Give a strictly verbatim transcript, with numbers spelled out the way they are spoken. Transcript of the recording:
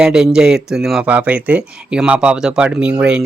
అంటే ఎంజాయ్ చేస్తుంది మా పాప అయితే. ఇక మా పాపతో పాటు మేము కూడా ఎంజాయ్.